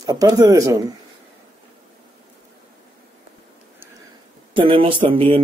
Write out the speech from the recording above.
Aparte de eso, tenemos también